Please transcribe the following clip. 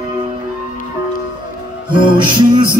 Oceans.